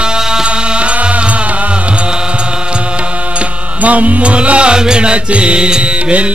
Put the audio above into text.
మమ్ముల విడచి.